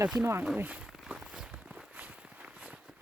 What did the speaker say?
แล้วพี่น้องเอ้ย